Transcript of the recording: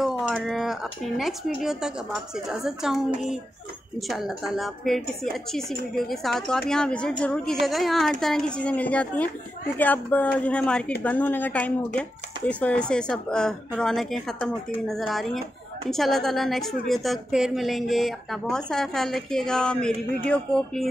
और अपनी next video तक अब आपसे इजाज़त चाहूँगी। इंशाअल्लाह ताला फिर किसी अच्छी सी वीडियो के साथ। तो आप यहाँ विज़िट ज़रूर कीजिएगा, यहाँ हर तरह की चीज़ें मिल जाती हैं, क्योंकि अब जो है मार्केट बंद होने का टाइम हो गया, तो इस वजह से सब रौनकें ख़त्म होती हुई नज़र आ रही हैं। इंशाअल्लाह ताला नेक्स्ट वीडियो तक फिर मिलेंगे। अपना बहुत सारा ख्याल रखिएगा। मेरी वीडियो को प्लीज़।